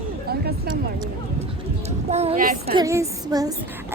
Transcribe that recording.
Ankastren var benim. Yersen. Christmas.